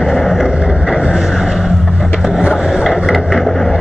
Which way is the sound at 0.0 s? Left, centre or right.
Centre.